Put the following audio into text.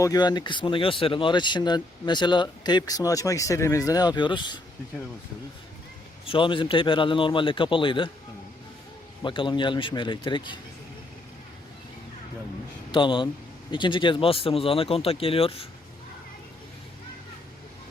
O güvenlik kısmını gösterelim. Araç içinden mesela teyp kısmını açmak istediğimizde ne yapıyoruz? Bir kere basıyoruz. Şu an bizim teyp herhalde normalde kapalıydı. Bakalım gelmiş mi elektrik? Gelmiş. Tamam. İkinci kez bastığımızda ana kontak geliyor.